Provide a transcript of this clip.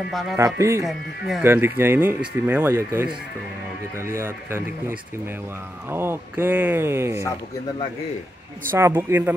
Tapi gandiknya ini istimewa ya guys. Tuh kita lihat gandiknya istimewa. Oke. Sabuk inten lagi. Sabuk inten.